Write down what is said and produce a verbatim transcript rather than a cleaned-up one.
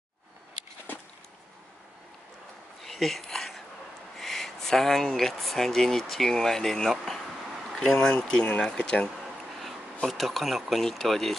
さんがつさんじゅうにち生まれのクレマンティーヌの赤ちゃん、男の子に頭です。